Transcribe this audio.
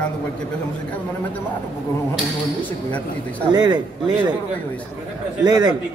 Cualquier pieza musical uno le mete mano porque uno es músico y artista y sabe. Líder, líder. Eso fue lo que yo hice. Líder.